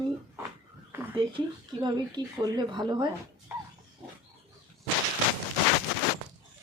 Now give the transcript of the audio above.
দেখি কিভাবে কি করলে ভালো হয়।